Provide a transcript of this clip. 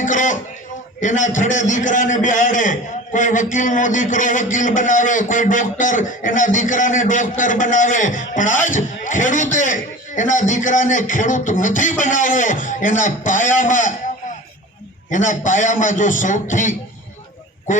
દીકરો એના થડે દીકરાને બેહાડે, કોઈ વકીલનો દીકરો વકીલ બનાવે, કોઈ ડોક્ટર એના દીકરાને ડોક્ટર બનાવે, પણ આજ ખેડૂતે એના દીકરાને ખેડૂત નથી બનાવવો. એના પાયામાં જો સૌથી કોઈ